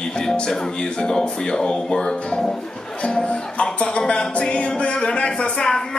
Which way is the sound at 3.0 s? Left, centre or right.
Left.